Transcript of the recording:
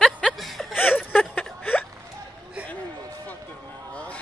That nigga was fucked up, man.